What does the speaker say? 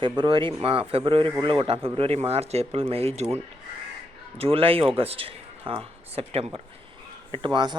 ഫെബ്രുവരി full കൂട്ടാം. February, March, April, May, June, July, August, September, 8 മാസം.